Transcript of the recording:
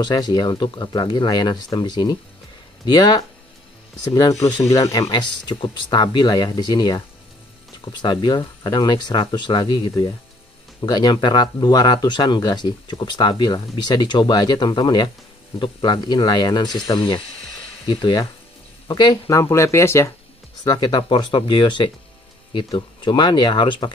Saya sih ya untuk plugin layanan sistem di sini. Dia 99 ms cukup stabil lah ya di sini ya. Cukup stabil, kadang naik 100 lagi gitu ya. Nggak nyampe 200-an enggak sih, cukup stabil lah. Bisa dicoba aja teman-teman ya untuk plugin layanan sistemnya gitu ya. Oke, 60 fps ya setelah kita force stop Joyoshare gitu. Cuman ya harus pakai